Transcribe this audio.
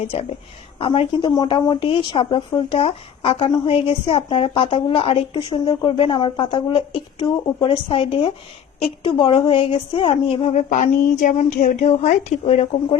যাবে। আমার কিন্তু মোটামুটি শাপলা ফুলটা আঁকানো হয়ে গেছে। আপনারা পাতাগুলো আরেকটু সুন্দর করবেন। আমার পাতাগুলো একটু উপরের সাইডে একটু বড় হয়ে গেছে। আমি এভাবে পানি যেমন ঢেউ ঢেউ হয় ঠিক ওই রকম করে।